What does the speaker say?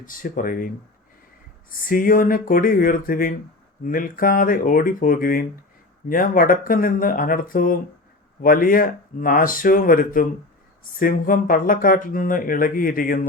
വിളിച്ചു പറയുവിൻ. സീയോന് കൊടി ഉയർത്തുവിൻ, നിൽക്കാതെ ഓടിപ്പോകുവിൻ. ഞാൻ വടക്കുനിന്ന് അനർത്ഥവും വലിയ നാശവും വരുത്തും. സിംഹം പള്ളക്കാട്ടിൽ നിന്ന് ഇളകിയിരിക്കുന്നു.